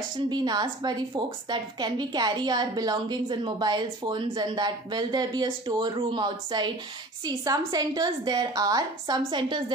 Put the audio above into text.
Question being asked by the folks that can we carry our belongings and mobiles phones and that will there be a storeroom outside? See, some centers there are, some centers.